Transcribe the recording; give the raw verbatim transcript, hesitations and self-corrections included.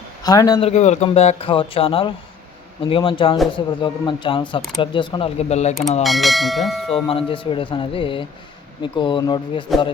Hi అండి అందరికీ, welcome back our channel. ముందుగా మన ఛానల్ చూసే ప్రతి ఒక్కరు మన ఛానల్ సబ్స్క్రైబ్ చేసుకోండి, అలాగే బెల్ ఐకాన్ అది ఆన్ పెట్టుకోండి ఫ్రెండ్స్. సో మనం చేసే వీడియోస్ అనేది మీకు నోటిఫికేషన్ ద్వారా.